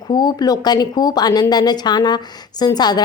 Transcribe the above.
खूप लोकांनी खूप आनंदानं छान हा सण साजरा.